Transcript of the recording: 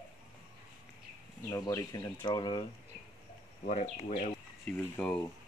Nobody can control her. Wherever she will go.